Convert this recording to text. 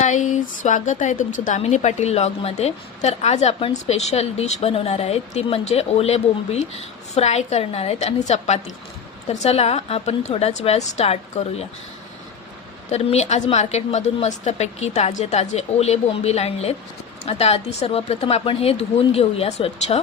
Guys, स्वागत आहे तुमचं दामिनी पाटील व्लॉगमध्ये. तर आज आपण स्पेशल डिश बनवणार आहे, ती म्हणजे ओले बोंबील फ्राय करणार आहेत आणि चपाती. तर चला, आपण थोड्याच वेळात स्टार्ट करूया. तर मी आज मार्केटमधून मस्तपैकी ताजे ताजे ओले बोंबील आणलेत. आता आधी सर्वप्रथम आपण हे धुवून घेऊया स्वच्छ.